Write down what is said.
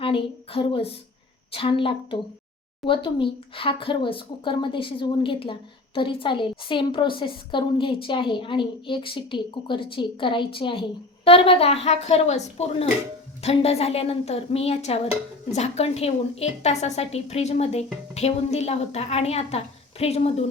आणि खरवस छान लागतो. व तुम्ही हा खरवस कुकरमध्ये शिजवून घेतला तरी चालेल. सेम प्रोसेस करून घ्यायची आहे आणि एक शिट्टी कुकरची करायची आहे. तर बघा, हा खरवस पूर्ण थंड झाल्यानंतर मी याच्यावर झाकण ठेवून 1 तासासाठी फ्रीजमध्ये ठेवून दिला होता आणि आता फ्रीजमधून.